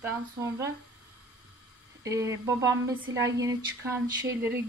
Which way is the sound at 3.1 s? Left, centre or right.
Right.